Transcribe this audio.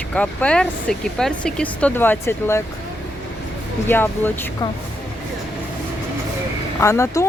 Персики, персики 120 лек. Яблучко. А на тому